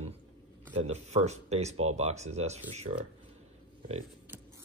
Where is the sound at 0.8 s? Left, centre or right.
Right.